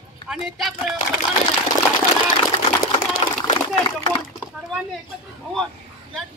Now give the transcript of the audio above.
आणि त्या प्रमाणे आपण आज इथे जमून सर्वांनी एकत्रित होऊन या.